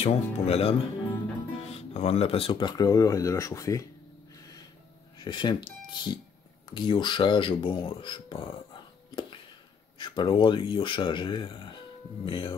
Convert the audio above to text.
Pour la lame, avant de la passer au perchlorure et de la chauffer, j'ai fait un petit guillochage. Bon, je suis pas le roi du guillochage, hein, mais